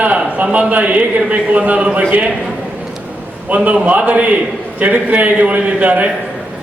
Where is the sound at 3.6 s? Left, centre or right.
Right.